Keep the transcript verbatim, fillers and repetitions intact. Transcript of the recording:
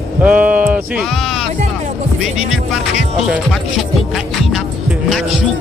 Uh, sì. Basta. Vedi nel parchetto, Ok. spaccio cocaina. Sì. Naciu.